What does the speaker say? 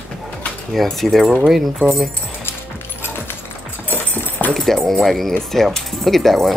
Yeah, see, they were waiting for me. Look at that one wagging its tail. Look at that one.